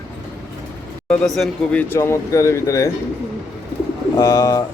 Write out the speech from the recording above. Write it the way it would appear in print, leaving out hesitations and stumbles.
আছেন খুবই চমৎকারের ভিতরে।